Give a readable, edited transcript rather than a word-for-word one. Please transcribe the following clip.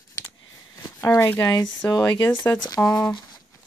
Alright guys, so I guess that's all.